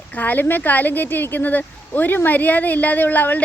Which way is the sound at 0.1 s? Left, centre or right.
Left.